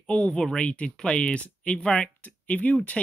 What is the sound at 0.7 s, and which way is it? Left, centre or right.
Speech, left.